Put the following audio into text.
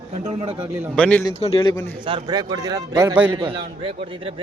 Control ಮಾಡೋಕ್ಕಾಗಲಿಲ್ಲ. ಬನ್ನಿ, ಇಲ್ಲಿ ನಿಂತ್ಕೊಂಡು ಹೇಳಿ ಬನ್ನಿ. Sir, break ಹೊಡೆದಿರೋದು. ಬಾ, ಬಾ ಇಲ್ಲಿ ಬಾ. ಬ್ರೇಕ್ ಹೊಡೆದಿದ್ರೆ.